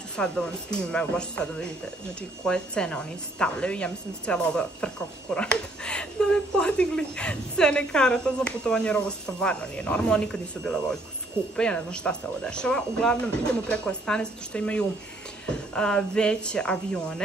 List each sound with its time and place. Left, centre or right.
0.2 s a woman's voice: centre